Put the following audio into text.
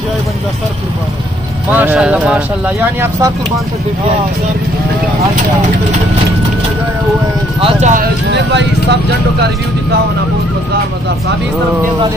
माशाल्लाह माशाल्लाह, यानी आप सर कुर्बान कर दे। अच्छा जुनैद भाई, सब झंडों का रिव्यू दिखाओ ना, बहुत मजेदार मजेदार। अभी इस तरफ कैमरा।